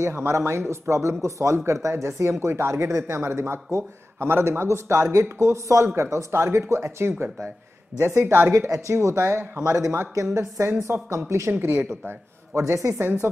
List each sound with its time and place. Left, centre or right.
0.0 s a man's voice: right
8.6 s a man's voice: right
12.1 s speech: right
12.9 s a woman's voice: right